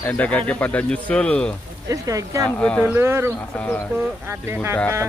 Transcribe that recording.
Enda gage pada nyusul. Wis gagian bu dulur, sepupu, adik, kakak.